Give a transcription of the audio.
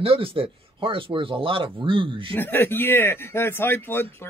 Notice that Horace wears a lot of rouge. Yeah, that's high blood.